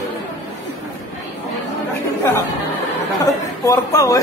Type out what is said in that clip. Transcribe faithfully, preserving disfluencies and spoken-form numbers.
പുറത്താ പോയി.